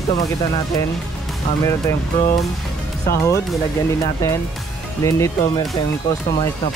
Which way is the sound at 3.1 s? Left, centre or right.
Centre.